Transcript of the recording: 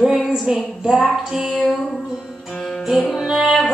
Brings me back to you. It never.